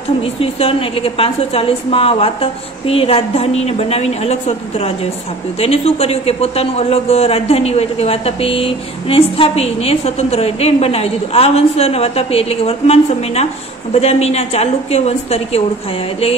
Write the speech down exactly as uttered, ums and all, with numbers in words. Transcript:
પ્રથમ ઈસવીસન એટલે કે પાંચસો ચાલીસમાં વાતાપી રાજધાનીને બનાવીને અલગ સ્વતંત્ર રાજ્ય સ્થાપ્યું. તો એને શું કર્યું કે પોતાનું અલગ રાજધાની હોય એટલે કે વાતાપીને સ્થાપીને સ્વતંત્ર એટલે એને બનાવી દીધું. આ વંશ વાતાપી એટલે કે વર્તમાન સમયના બદામીના ચાલુક્ય વંશ તરીકે ઓળખાયા. એટલે.